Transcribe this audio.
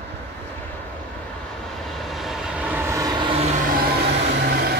(no speech)